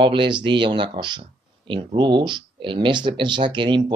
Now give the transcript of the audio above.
Poble es deia una cosa. Inclús el mestre pensà que era.